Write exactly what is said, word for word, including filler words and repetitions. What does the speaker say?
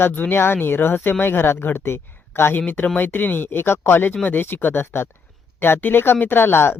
जुन्या आणि रहस्यमय घरात घडते. काही मित्रमैत्रिणी एका कॉलेजमध्ये शिकत असतात. त्यातील एका मित्राला.